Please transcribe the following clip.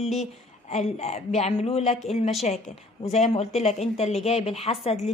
اللي بيعملوا لك المشاكل، وزي ما قلت لك انت اللي جايب الحسد.